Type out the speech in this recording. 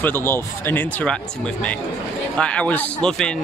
For the love and interacting with me. I was loving